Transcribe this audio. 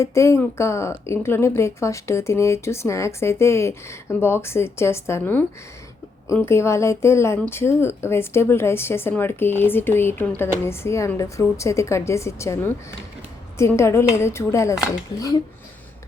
అయితే ఇంకా ఇంట్లోనే బ్రేక్ఫాస్ట్ తినేయచ్చు, స్నాక్స్ అయితే బాక్స్ ఇచ్చేస్తాను. ఇంక ఇవాళ అయితే lunch vegetable rice చేశాను, వాడికి easy to eat ఉంటుంది అనేసి. అండ్ ఫ్రూట్స్ అయితే కట్ చేసి ఇచ్చాను, తింటాడో లేదో చూడాలి అసలుకి.